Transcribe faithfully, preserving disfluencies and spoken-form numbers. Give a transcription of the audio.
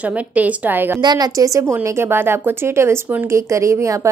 में टेस्ट आएगा। Then अच्छे से भूनने के बाद आपको three table spoon के करीब यहाँ पर।